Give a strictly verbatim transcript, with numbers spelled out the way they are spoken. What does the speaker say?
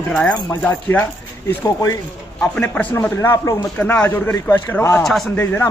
डराया, मजाक किया, इसको कोई अपने पर्सनल मत लेना, आप लोग मत करना। आज जोड़कर रिक्वेस्ट कर रहा हूँ, अच्छा संदेश देना।